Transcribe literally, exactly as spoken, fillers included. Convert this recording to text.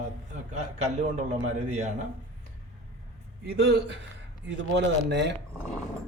ക- കല്ലുകൊണ്ടുള്ള മരതിയാണ് ഇത്. ഇതുപോലെ തന്നെ.